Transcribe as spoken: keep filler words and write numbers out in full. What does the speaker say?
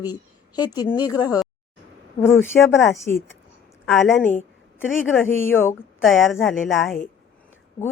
हे तिन्ही ग्रह वृषभ राशीत आल्याने त्रिग्रही योग तयार झालेला आहे.